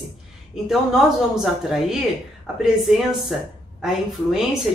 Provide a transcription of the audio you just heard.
Então, nós vamos atrair a presença, a influência.